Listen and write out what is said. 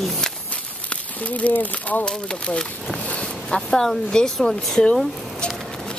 Silly Bandz all over the place. I found this one too.